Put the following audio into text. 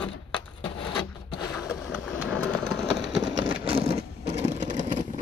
(no speech)